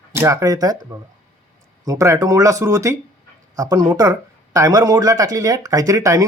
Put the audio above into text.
जे आकडे येत आहेत बघा. मोटर ॲटो मोडला सुरू होती. आपण मोटर टायमर मोडला टाकलेली आहे, काहीतरी टायमिंग.